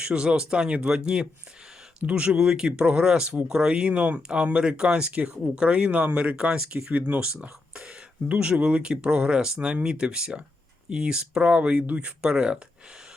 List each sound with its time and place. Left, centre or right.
0.0 s speech: right
6.9 s speech: right